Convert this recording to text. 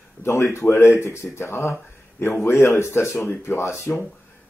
Dans les toilettes, etc. Et on voyait dans les stations d'épuration.